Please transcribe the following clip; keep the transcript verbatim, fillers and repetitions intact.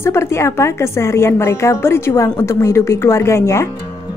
Seperti apa keseharian mereka berjuang untuk menghidupi keluarganya?